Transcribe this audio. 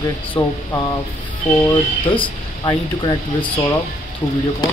Okay, so for this I need to connect with Saurabh through video call.